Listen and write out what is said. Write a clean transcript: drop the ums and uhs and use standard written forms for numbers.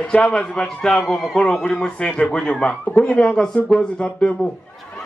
Ekyamazima kitange, omukolo ogulimu ssente gunyuma. Gunyumya nga si gwe ozitaddemu.